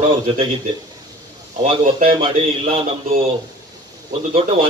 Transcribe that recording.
ಅವ್ರ ಜೊತೆಗಿದ್ದೆ. ಅವಾಗ ಒತ್ತಾಯ ಮಾಡಿ, ಇಲ್ಲ ನಮ್ದು ಒಂದು ದೊಡ್ಡ.